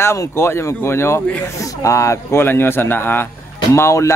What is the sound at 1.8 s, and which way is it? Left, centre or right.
Speech, left.